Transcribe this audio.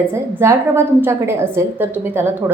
जाड रवा तुमच्याकडे असेल तर तुम्ही त्याला थोडं.